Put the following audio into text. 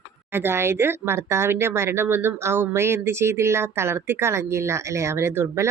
അതായത് ഭർത്താവിന്റെ മരണമൊന്നും ആ ഉമ്മയെ എന്ത് ചെയ്തില്ല? തളർത്തി കളഞ്ഞില്ല, അല്ലേ? അവരെ ദുർബല.